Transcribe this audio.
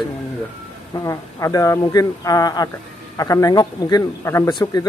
Ada mungkin akan nengok, mungkin akan besuk itu.